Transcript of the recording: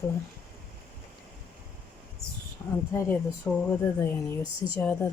Antalya'da soğuğa da dayanıyor, sıcağa da.